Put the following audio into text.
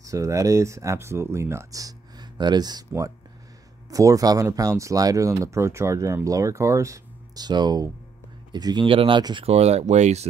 So that is absolutely nuts. That is, what, 400 or 500 pounds lighter than the ProCharger and blower cars. So if you can get a nitrous car that weighs